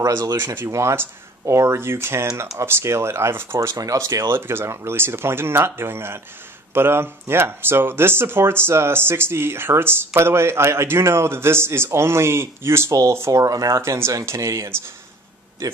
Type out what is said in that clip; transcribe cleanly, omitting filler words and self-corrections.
Resolution if you want, or you can upscale it. I'm, of course, going to upscale it because I don't really see the point in not doing that. But yeah, so this supports 60 hertz. By the way, I do know that this is only useful for Americans and Canadians. If